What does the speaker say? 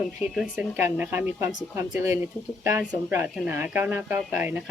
ชมคลิปด้วยเช่นกันนะคะ มีความสุขความเจริญในทุกๆด้านสมปรารถนาก้าวหน้าก้าวไกลนะคะ